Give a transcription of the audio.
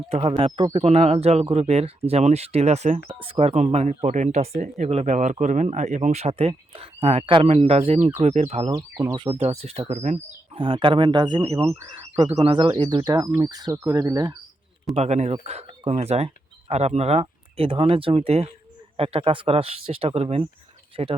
হবে প্রোপিকোনাজল গ্রুপের যেমন স্টিল আছে, স্কোয়ার কোম্পানির পটেন্ট আছে, এগুলো ব্যবহার করবেন। আর এবং সাথে কার্বেন্ডাজিম গ্রুপের ভালো কোনো ওষুধ দেওয়ার চেষ্টা করবেন। কার্বেন্ডাজিম এবং প্রোপিকোনাজল এই দুইটা মিক্স করে দিলে বাগানি রোগ কমে যায়। আর আপনারা এই ধরনের জমিতে একটা কাজ করার চেষ্টা করবেন, সেটা।